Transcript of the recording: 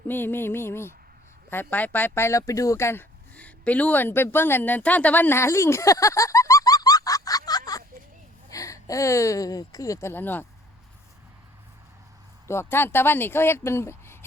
มี ไปไปไปไปเราไปดูกัน ไปล้วนไปเปิ้งกันนั่นท่านตะวันหนาลิง เออ คือแต่ละเนาะ ดอกท่านตะวันนี่เขาเฮ็ดเป็น